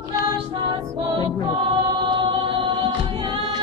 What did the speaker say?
Dasz nas pokojem.